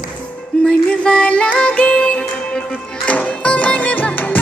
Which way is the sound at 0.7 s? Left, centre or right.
Centre.